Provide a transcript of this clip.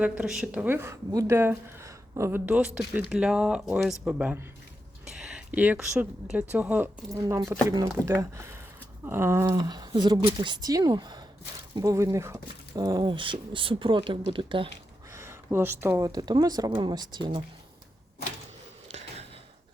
Електрощитових буде в доступі для ОСББ. І якщо для цього нам потрібно буде зробити стіну, бо ви них супротив будете влаштовувати, то ми зробимо стіну.